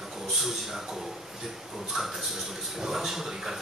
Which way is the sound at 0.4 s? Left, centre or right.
Centre.